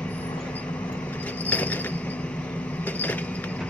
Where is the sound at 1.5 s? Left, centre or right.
Left.